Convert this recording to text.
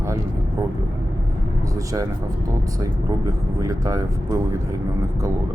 Гальм і пробігу. У звичайних авто цей пробіг вилітає в пил від гальмівних колодок.